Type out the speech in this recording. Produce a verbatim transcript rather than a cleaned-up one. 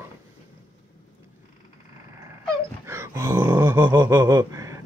Oh.